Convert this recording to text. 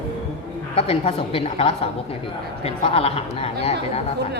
ก็เป็นพระสงฆ์เป็นอัครสาวกไงพี่เป็นพระอรหันต์นะง่ายเป็นอรหันต์